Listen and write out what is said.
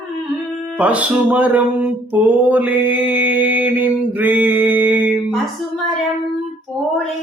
பசுமரம் போலே நின்றேன். பசுமரம் போலே.